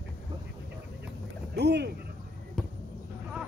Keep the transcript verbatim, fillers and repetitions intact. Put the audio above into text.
Dung.